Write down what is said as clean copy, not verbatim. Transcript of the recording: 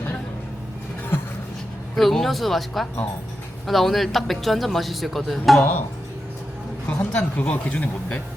그 음료수 마실 거야? 어. 아, 나 오늘 딱 맥주 한 잔 마실 수 있거든. 뭐야? 그 한 잔 그거 기준이 뭔데?